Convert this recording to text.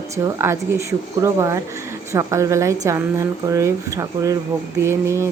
আজকে শুক্রবার, সকালবেলায় চান ধান করে ঠাকুরের ভোগ দিয়ে নিয়ে।